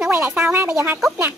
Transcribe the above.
Nó quay lại sau ha. Bây giờ hoa cúc nè.